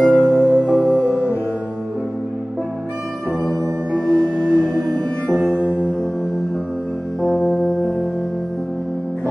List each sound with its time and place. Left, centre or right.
0.0 s music: centre
3.9 s music: centre
7.2 s music: centre